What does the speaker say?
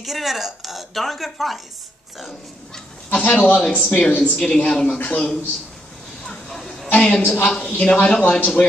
Get it at a darn good price. So I've had a lot of experience getting out of my clothes. And, I don't like to wear